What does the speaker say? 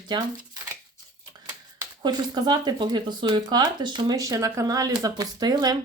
Хочу сказати, поки тасую карти, що ми ще на каналі запустили.